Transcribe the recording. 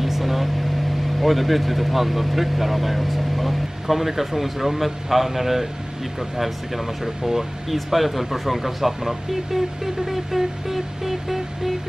Isen här. Oj, det blir ett litet handavtryck här av mig också. Ja. Kommunikationsrummet här när det gick åt helsike när man körde på. Isberget höll på att sjunka så satt man och pip, pip, pip, pip, pip, pip, pip, pip, pip.